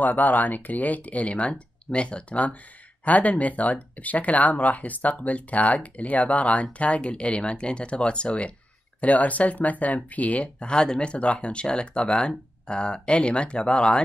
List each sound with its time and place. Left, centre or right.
0.0 s speech: left